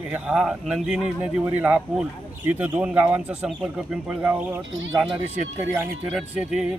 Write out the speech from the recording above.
हा नंदिनी नदीवरील हा पूल, इथं दोन गावांचा संपर्क, पिंपळगावातून जाणारे शेतकरी आणि तिरटशेत हे.